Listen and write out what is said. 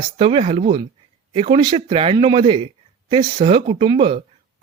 वास्तव्य हलवून 1993मध्ये ते सहकुटुंब.